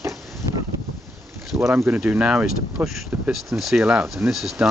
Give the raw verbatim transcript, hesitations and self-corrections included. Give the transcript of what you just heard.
So what I'm going to do now is to push the piston seal out, and this is done.